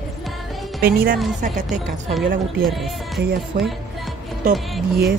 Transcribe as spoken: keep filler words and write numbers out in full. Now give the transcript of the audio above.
Bienvenida a Miss Zacatecas, Fabiola Gutiérrez. Ella fue top diez.